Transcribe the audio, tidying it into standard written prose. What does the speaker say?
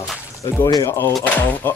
Let's go ahead. Uh-oh, uh-oh, uh-oh.